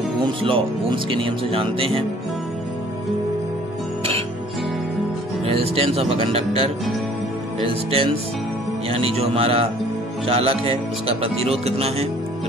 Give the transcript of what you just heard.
Ohm's law, ohms के नियम से जानते हैं। Resistance of a conductor, resistance यानी जो हमारा चालक है उसका प्रतिरोध कितना है।